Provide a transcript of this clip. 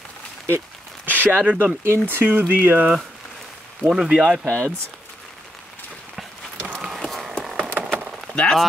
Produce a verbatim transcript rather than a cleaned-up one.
It shattered them into the, uh, one of the iPads. That's